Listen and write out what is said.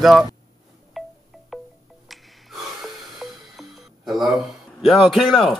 Dog. Hello? Yo, Keno.